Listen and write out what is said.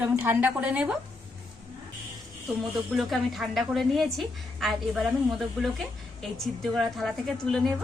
আমি ঠান্ডা করে নেব। তো মোদকগুলোকে আমি ঠান্ডা করে নিয়েছি, আর এবার আমি মোদকগুলোকে এই ছিদ্র করা থালা থেকে তুলে নেব।